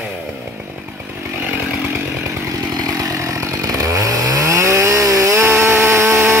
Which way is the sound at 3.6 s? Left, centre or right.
Right.